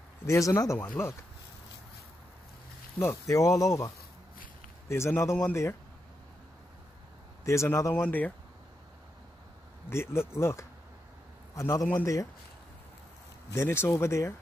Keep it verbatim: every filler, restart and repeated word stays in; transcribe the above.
There's another one. Look. Look, they're all over. There's another one there. There's another one there. The, look, look. Another one there. Then it's over there.